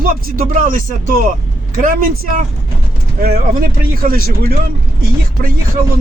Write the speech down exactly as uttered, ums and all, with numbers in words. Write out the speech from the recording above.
Хлопці добралися до Кременця, е, а вони приїхали Жигулем, і їх приїхало.